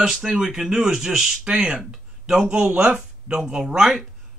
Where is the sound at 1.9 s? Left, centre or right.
Centre.